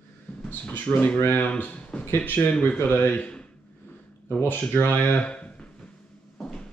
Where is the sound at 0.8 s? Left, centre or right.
Left.